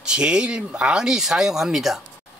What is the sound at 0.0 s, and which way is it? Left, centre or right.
A man's voice, centre.